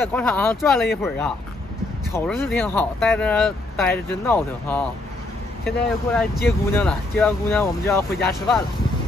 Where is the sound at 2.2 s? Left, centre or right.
Centre.